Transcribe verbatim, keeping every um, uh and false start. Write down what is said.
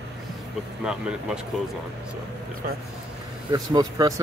With not much clothes on, so yeah. I guess the most pressing.